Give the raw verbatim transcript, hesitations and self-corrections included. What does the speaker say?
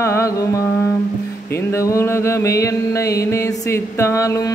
ஆகுமா? இந்த உலகமே என்னை நேசித்தாலும்.